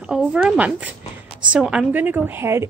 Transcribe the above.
over a month. So I'm going to go ahead.